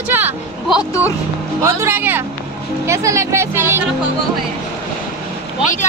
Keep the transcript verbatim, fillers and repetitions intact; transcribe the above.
बहुत दूर, बहुत दूर आ गया। कैसा लग रहा है फीलिंग?